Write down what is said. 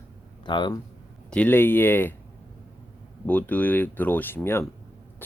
다음 delay의 모드 들어오시면.